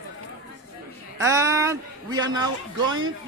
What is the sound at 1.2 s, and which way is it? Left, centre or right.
Speech, centre.